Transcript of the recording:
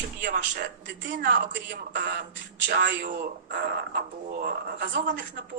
П'є ваша дитина, окрім чаю або газованих напоїв?